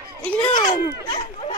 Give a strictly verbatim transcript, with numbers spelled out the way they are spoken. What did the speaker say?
Tingnan.